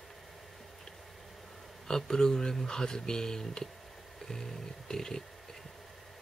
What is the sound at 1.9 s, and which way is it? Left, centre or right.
Speech, left.